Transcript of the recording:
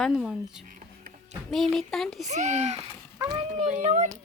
Efendim anneciğim. Mehmet neredesin? Anne.